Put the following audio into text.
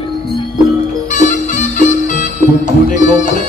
Bumbune komplit.